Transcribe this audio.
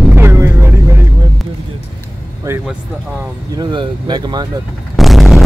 Wait, ready, ready. We have to do it again. Wait, what's the, you know the Megamind?